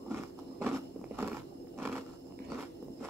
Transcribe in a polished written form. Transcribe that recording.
(no speech)